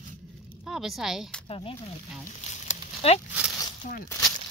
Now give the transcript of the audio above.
พ่อไปใส่ พ่อแม่ของเอา เอ้ย ฮ้อน